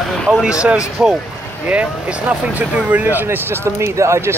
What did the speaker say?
Only serves pork. Yeah, it's nothing to do with religion. It's just the meat that I just.